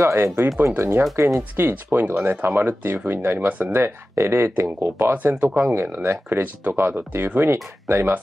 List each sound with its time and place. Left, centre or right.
0.0 s speech: right
0.7 s speech: right
1.1 s speech: right
1.6 s speech: right
2.9 s speech: right
3.3 s speech: right
3.7 s speech: right